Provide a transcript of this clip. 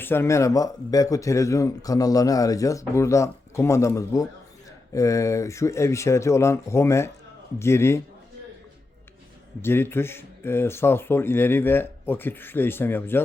Arkadaşlar merhaba. Beko televizyon kanallarını arayacağız. Burada kumandamız bu. Şu ev işareti olan home, geri, geri tuş, sağ sol ileri ve OK tuşla işlem yapacağız.